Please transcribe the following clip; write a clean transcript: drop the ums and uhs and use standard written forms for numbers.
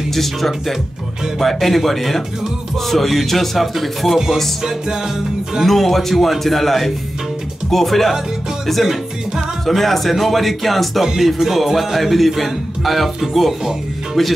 Distracted by anybody, you know? So you just have to be focused, know what you want in a life, go for that. You see me? So me I say nobody can stop me if you go what I believe in, I have to go for, which is.